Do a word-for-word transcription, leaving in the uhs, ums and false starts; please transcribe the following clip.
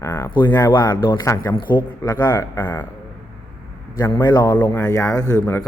พูดง่ายว่าโดนสั่งจำคุกแล้วก็ ยังไม่รอลงอาญาก็คือเหมือน